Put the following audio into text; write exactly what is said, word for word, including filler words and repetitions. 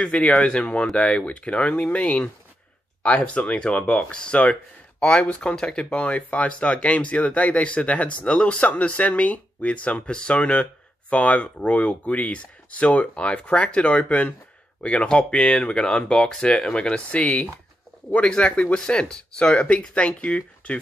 Videos in one day, which can only mean I have something to unbox. So I was contacted by Five Star Games the other day. They said they had a little something to send me with some Persona five Royal goodies. So I've cracked it open. We're gonna hop in, we're gonna unbox it, and we're gonna see what exactly was sent. So a big thank you to